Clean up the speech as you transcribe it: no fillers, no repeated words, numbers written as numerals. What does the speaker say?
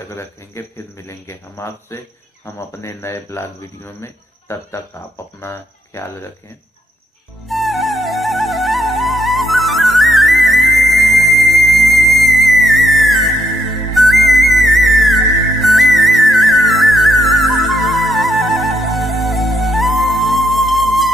रखेंगे। फिर मिलेंगे हम आपसे हम अपने नए ब्लॉग वीडियो में। तब तक आप अपना ख्याल रखें।